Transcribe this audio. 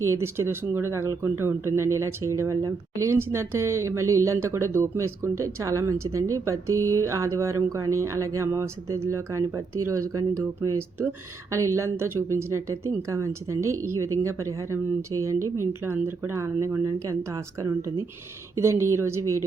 ఏ దిష్టి దోషం కూడా తగలకుండా ఉంటుందండి ఇలా చేయడం వల్ల. వెలిగించిన తర్వాత మళ్ళీ ఇల్లంతా కూడా ధూపం వేసుకుంటే చాలా మంచిదండి. ప్రతి ఆదివారం కానీ అలాగే అమావాస్య తేదీలో కానీ ప్రతిరోజు కానీ ధూపం వేస్తూ అలా ఇల్లంతా చూపించినట్టయితే ఇంకా మంచిదండి. ఈ విధంగా పరిహారం చేయండి. మీ ఇంట్లో అందరూ కూడా ఆనందంగా ఉండడానికి ఎంతో ఆస్కారం ఉంటుంది. ఇదండి ఈరోజు వీడియో.